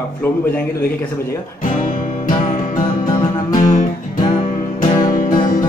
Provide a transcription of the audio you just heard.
Flow में बजाएंगे तो देखिए कैसे बजेगा।